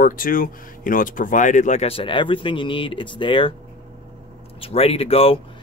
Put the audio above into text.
Work too. You know, it's provided. Like I said, everything you need, it's there. It's ready to go.